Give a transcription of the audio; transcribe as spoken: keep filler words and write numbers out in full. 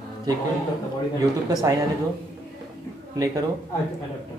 ठीक है, यूट्यूब का साइन आने दो, प्ले करो।